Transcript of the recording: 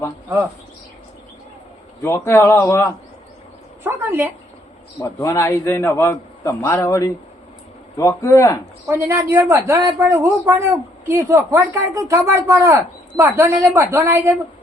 હા. જોકે હળો હવે. શું કર લે? બધાને આવી જઈને હવે તમારે વળી જોકે. પણ એના દિવસ બધા પણ હું પણ કી ચોખવટ કર કે ખબર પડે. બધાને એટલે બધાને આવી જાય.